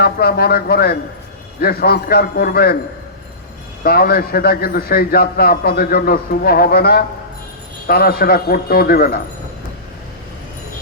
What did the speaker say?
আপনারা মনে করেন যে সংস্কার করবেন, তাহলে সেটা কিন্তু সেই যাত্রা আপনাদের জন্য শুভ হবে না, তারা সেটা করতেও দেবে না।